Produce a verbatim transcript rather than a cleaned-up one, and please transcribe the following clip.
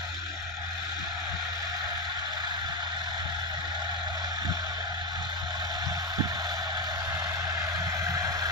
(no speech)